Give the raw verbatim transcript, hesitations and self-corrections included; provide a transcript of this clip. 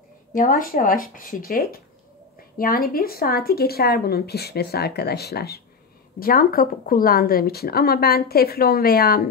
Yavaş yavaş pişecek. Yani bir saati geçer bunun pişmesi arkadaşlar. Cam kap kullandığım için ama ben teflon veya